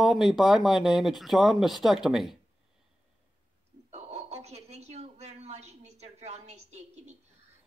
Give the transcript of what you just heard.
Call me by my name. It's John Mastectomy. Oh, okay, thank you very much, Mr. John Mastectomy.